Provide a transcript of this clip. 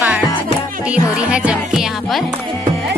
Party हो रही है जम के यहाँ पर।